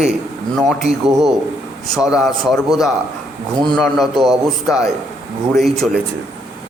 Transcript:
নটি গ্রহ সদা সর্বদা ঘূর্ণনরত অবস্থায় ঘুরেই চলেছে।